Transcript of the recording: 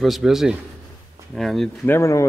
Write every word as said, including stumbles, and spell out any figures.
Us busy, and you never know.